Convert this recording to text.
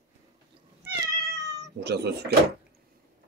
Mucha soy.